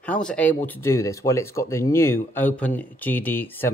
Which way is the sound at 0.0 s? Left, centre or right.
Centre.